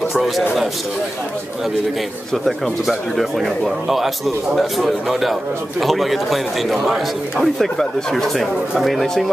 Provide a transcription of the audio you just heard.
The pros that left, so that'll be a good game. So if that comes about, you're definitely going to play. Oh, absolutely, absolutely, no doubt. I hope I get to play in the Dean Dome, obviously. What do you think about this year's team? I mean, they seem